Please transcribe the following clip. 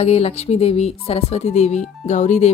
అలాగే లక్ష్మీదేవి, సరస్వతీదేవి, గౌరీదేవి.